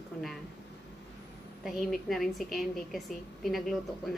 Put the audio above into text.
Ko na. Tahimik na rin si Candy kasi pinagluto ko na.